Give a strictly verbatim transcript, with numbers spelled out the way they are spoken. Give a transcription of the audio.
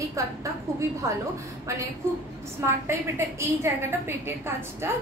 এই কাটটা খুবই ভালো, মানে খুব স্মার্ট টাইপ। এটা এই জায়গাটা পেটের কাজটা।